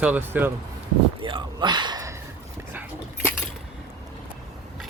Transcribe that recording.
Çalıştıralım. Ya Allah.